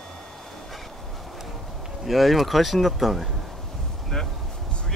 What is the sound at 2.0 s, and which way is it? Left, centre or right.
Speech, centre.